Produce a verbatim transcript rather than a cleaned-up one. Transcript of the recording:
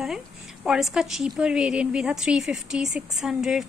है। और इसका चीपर वेरिएंट भी था, three fifty, six hundred.